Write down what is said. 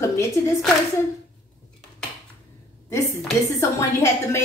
Commit to this person. This is someone you had to make.